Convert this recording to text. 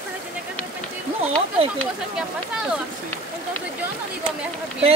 Se tiene que arrepentir. No, son cosas que han pasado. Entonces yo no digo me arrepiento.